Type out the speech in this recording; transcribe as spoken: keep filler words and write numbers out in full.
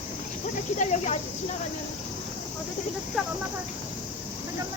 잠깐 기다려. 여기 아직 지나가면. 어, 됐어, 스탑. 엄마 봐. 잠깐만.